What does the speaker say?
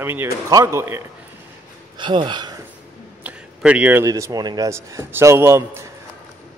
I mean your cargo area. Pretty early this morning, guys. So.